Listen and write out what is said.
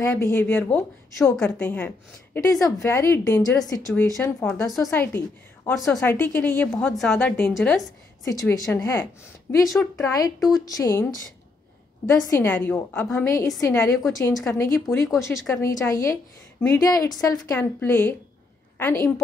है बिहेवियर वो शो करते हैं। It is a very dangerous situation for the society, और सोसाइटी के लिए ये बहुत ज़्यादा डेंजरस सिचुएशन है। We should try to change the scenario. अब हमें इस सिनेरियो को चेंज करने की पूरी कोशिश करनी चाहिए। Media itself can play an